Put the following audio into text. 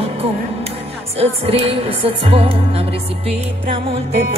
Acum să-ți scriu, să-ți spun, am risipit prea multe.